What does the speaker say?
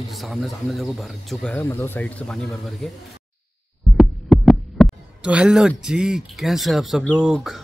सामने सामने देखो भर चुका है, मतलब साइड से पानी भर भर के। तो हेलो जी, कैसे आप सब लोग?